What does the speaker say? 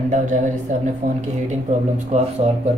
ठंडा हो जाएगा, जिससे अपने फ़ोन की हीटिंग प्रॉब्लम्स को आप सॉल्व कर।